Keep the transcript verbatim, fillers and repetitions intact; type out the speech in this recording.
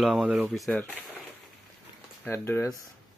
আমাদের অফিসের অ্যাড্রেস।